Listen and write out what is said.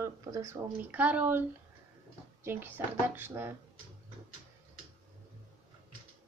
Podesłał mi Karol. Dzięki serdeczne.